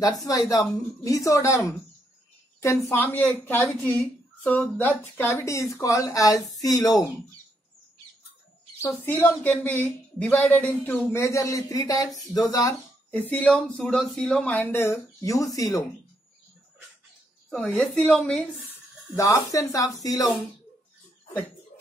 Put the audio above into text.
That's why the mesoderm can form a cavity. So that cavity is called as coelom. So coelom can be divided into majorly three types. Those are acoelom, pseudocoelom and eucoelom. So acoelom means the absence of coelom. The